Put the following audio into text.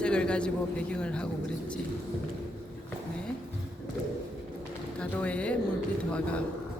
색을 가지고 배경을 하고 그랬지. 네. 다도의 물빛 화가.